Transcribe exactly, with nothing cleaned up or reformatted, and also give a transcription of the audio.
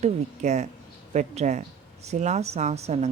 கட்டுவிக்கப் பெற்ற சிலாசாசனங்கள்.